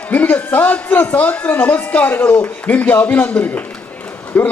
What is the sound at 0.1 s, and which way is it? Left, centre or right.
A man's voice, left.